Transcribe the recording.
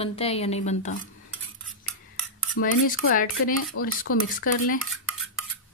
बनता है या नहीं बनता। मायोनीज़ को ऐड करें और इसको मिक्स कर लें।